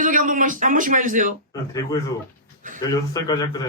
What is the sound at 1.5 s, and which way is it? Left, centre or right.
A man's voice, centre.